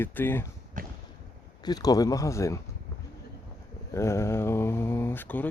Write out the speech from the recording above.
Квітковий магазин. Скоро.